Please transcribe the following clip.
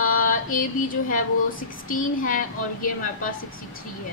AB जो है वो 16 है और ये हमारे पास 63 है।